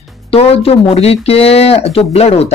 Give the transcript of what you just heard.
तो जो मुर्गी के जो ब्लड होता